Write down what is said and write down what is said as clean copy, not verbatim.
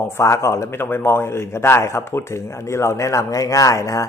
องฟ้าก่อนแล้วไม่ต้องไปมองอย่างอื่นก็ได้ครับ พูดถึงอันนี้เราแนะนำง่ายๆนะฮะ